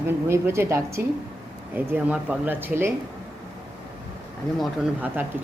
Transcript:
ঘুমিয়ে পড়েছে, ডাকছি। এই যে আমার পাগলা ছেলে, আজ মটন ভাত আর কিছু।